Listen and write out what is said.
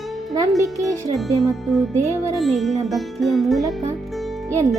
ನಂಬಿಕೆ, ಶ್ರದ್ಧೆ ಮತ್ತು ದೇವರ ಮೇಲಿನ ಭಕ್ತಿಯ ಮೂಲಕ ಎಲ್ಲ.